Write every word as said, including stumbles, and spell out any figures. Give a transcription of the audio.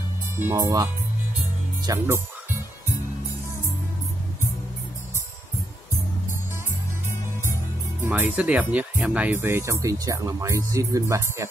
Màu trắng đục. Máy rất đẹp nhé, em này về trong tình trạng là máy zin nguyên bản đẹp.